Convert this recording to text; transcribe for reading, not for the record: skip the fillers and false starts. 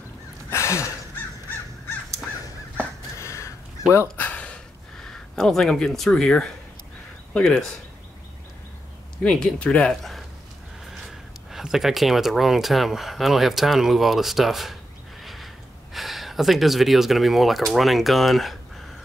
Well, I don't think I'm getting through here. Look at this. You ain't getting through that. I think I came at the wrong time. I don't have time to move all this stuff. I think this video is going to be more like a run and gun.